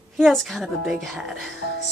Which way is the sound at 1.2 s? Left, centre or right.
Centre.